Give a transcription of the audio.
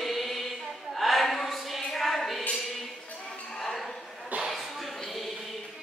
Angusigavit.